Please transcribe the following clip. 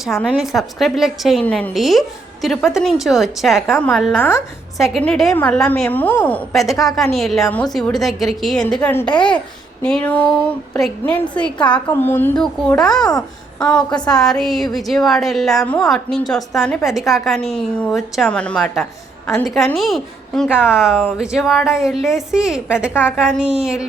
ఛానల్ని subscribe like చేయండి. తిరుపతి నుంచి వచ్చాక మళ్ళా సెకండ్ డే మళ్ళీ మేము పెదకాకాని వెళ్ళాము శివుడి దగ్గరికి. ఎందుకంటే నేను ప్రెగ్నెన్సీ కాక ముందు కూడా ఒకసారి విజయవాడ వెళ్ళాము, అటు నుంచి వస్తానే పెదకాకాని వచ్చామన్నమాట. అందుకని ఇంకా విజయవాడ వెళ్ళేసి పెదకాకాని.